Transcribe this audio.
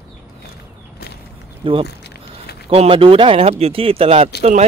ดูครับ ก็มาดูได้นะครับ อยู่ที่ตลาดต้นไม้